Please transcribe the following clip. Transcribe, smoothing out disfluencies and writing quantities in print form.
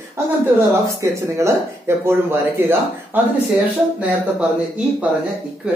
അങ്ങനത്തെ ഒരു rough sketch നിങ്ങൾ എപ്പോഴും വരയ്ക്കുക. അതിനുശേഷം നേരത്തെ പറഞ്ഞ ഈ പറഞ്ഞ ഇക്വേഷൻ.